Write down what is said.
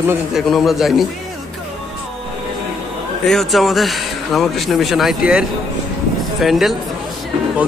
কিন্তু এখনো আমরা যাইনি। এই হচ্ছে আমাদের রামকৃষ্ণ মিশন আইটিআইয়ের প্যান্ডেল।